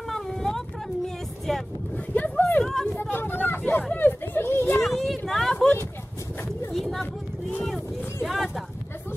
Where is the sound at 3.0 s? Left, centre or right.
Left.